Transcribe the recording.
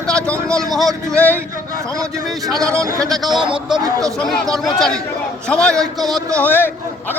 জঙ্গলমহল জুড়েই শ্রমজীবী, সাধারণ খেটে খাওয়া মধ্যবিত্ত শ্রমিক কর্মচারী সবাই ঐক্যবদ্ধ হয়ে।